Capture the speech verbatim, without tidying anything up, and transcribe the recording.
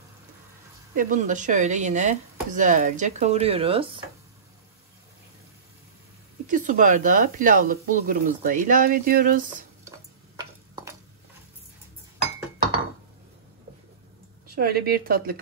Ve bunu da şöyle yine güzelce kavuruyoruz. iki su bardağı pilavlık bulgurumuzu da ilave ediyoruz. Şöyle bir tatlı